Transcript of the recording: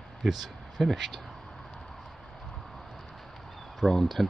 is finished. For all intent